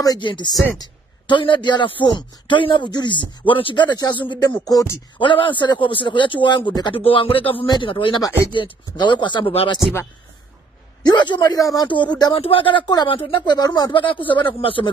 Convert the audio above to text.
Agent sente, tolina DR form, tolina bujulizi. Wano Kiganda kyazungidde mu kooti, olaba Nsereko obusereko yakiwangudde. Kati gwe wangule gavumenti nga tolina ba agent, nga weekwasa mbu babasiba. Lwaki omalira abantu obudde? Abantu baagala kukola, abantu ennaku ebaluma, abantu baagala kuza abaana ku masomero.